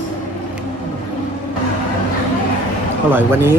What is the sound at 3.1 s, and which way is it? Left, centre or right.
Speech, centre.